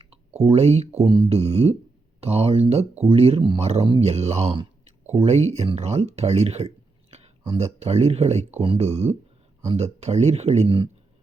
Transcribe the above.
குழை கொண்டு தாழ்ந்த குளிர் மரம் எல்லாம். குழை என்றால் தளிர்கள். அந்த தளிர்களை கொண்டு அந்த தளிர்களின்